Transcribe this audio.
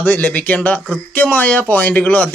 അത് ലഭിക്കേണ്ട കൃത്യമായ പോയിന്റുകൾ.